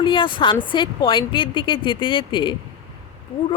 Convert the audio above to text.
Sunset পয়েন্টের দিকে যেতে যেতে পুরো।